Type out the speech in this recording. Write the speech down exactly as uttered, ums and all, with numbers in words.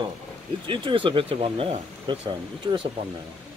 이, 이쪽에서 배치 봤네. 배천 이쪽에서 봤네.